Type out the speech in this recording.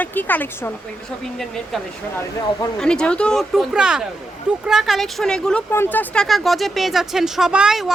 কি কালেকশন? এগুলো সব Indian net collection, আর এটা অফার। মানে যেহেতু টুকরা টুকরা কালেকশন, এগুলো 50 টাকা গজে পেয়ে যাচ্ছেন সবাই।